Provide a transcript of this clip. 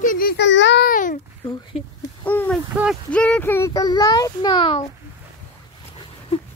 Is alive! Oh my gosh, Gelatin is alive now.